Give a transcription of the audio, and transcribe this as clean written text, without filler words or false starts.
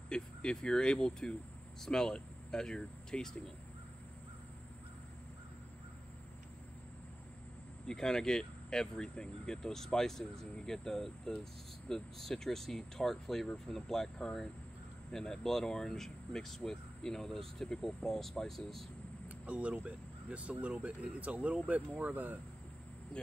If you're able to smell it as you're tasting it, you kind of get everything. You get those spices, and you get the citrusy tart flavor from the black currant and that blood orange mixed with, you know, those typical fall spices. A little bit, just a little bit. It's a little bit more of a